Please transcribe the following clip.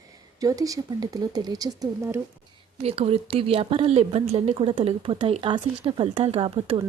జ్యోతిష పండితులు తెలియజేస్తూ ఉన్నారు. మీ యొక్క వృత్తి వ్యాపారాల్లో ఇబ్బందులన్నీ కూడా తొలగిపోతాయి. ఆశించిన ఫలితాలు రాబోతూ.